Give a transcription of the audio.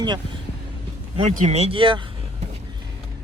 Мультимедіа.